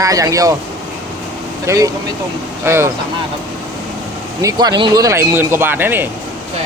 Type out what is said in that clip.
อย่างเดียว สเกลก็ไม่ตรง เออ ใช้ความสามารถครับ นี่ก้อนนี้มึงรู้เท่าไหร่หมื่นกว่าบาทนะนี่